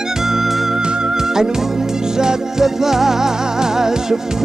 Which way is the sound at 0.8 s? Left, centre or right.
Right.